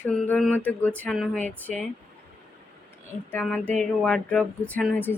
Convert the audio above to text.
সুন্দর মতো গোছানো হয়েছে। এটা আমাদের ওয়ার্ড্রব গুছানো হয়েছে।